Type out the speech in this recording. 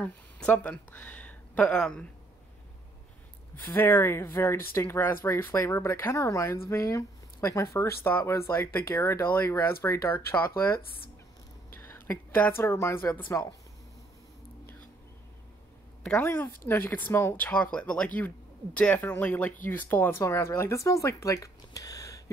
Something. But, very, very distinct raspberry flavor, but it kind of reminds me, like, my first thought was, like, the Ghirardelli raspberry dark chocolates. Like, that's what it reminds me of, the smell. Like, I don't even know if you could smell chocolate, but, like, you definitely, like, you full on smell raspberry. Like, this smells like you